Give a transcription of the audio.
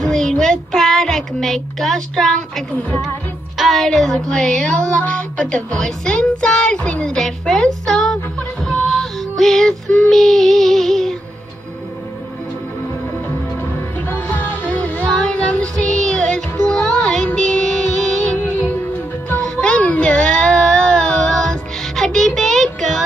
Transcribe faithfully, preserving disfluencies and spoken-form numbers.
Lead with pride, I can make us strong. I can I doesn't play along, but the voice inside sings a different song. With me. The light on the sea is blinding. And knows how deep it goes.